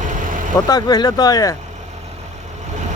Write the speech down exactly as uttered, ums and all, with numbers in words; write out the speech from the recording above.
Отак виглядає.